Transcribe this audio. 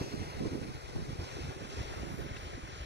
(no speech)